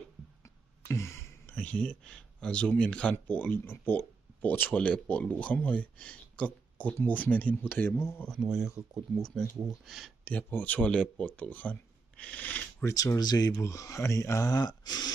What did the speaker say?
Hei hi a zoom in khan pawh chhuah leh pawh luh kha maw hei ka kut movement hi hmu thei maw a hnuaia ka kut movement khu tia pawh chhuah leh pawh tawlh khan rechargeable a ni a.